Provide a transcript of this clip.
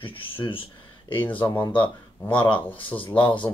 Gücsüz, eyni zamanda maraqsız, lazımsız.